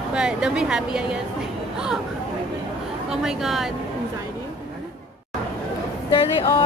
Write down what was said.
But they'll be happy, I guess. Oh my god. Anxiety. There they are.